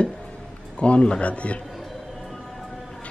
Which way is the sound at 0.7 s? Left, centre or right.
Left.